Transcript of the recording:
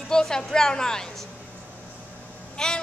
We both have brown eyes. And